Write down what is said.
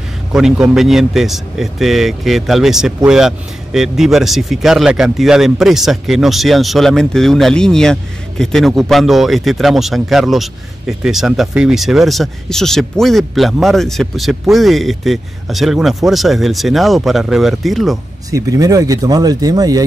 Con inconvenientes que tal vez se pueda diversificar la cantidad de empresas que no sean solamente de una línea que estén ocupando este tramo San Carlos, Santa Fe y viceversa. ¿Eso se puede plasmar, se puede hacer alguna fuerza desde el Senado para revertirlo? Sí, primero hay que tomarlo el tema y hay